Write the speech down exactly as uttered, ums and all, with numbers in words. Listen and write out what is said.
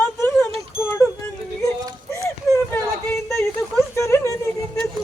ಮಾತ್ರ ನನಗೆ ಕೊಡು. ನನಗೆ ನಾನು ಬೆಳಗ್ಗೆಯಿಂದ ಇದಕ್ಕೋಸ್ಕರ ನಾನು ಹಿಂದೆ.